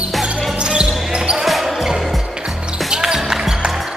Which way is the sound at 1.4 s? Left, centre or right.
Centre.